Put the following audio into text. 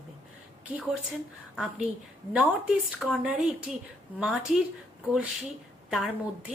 কি করছেন আপনি? নর্থ ইস্ট কর্নারে একটি মাটির কলসি, তার মধ্যে।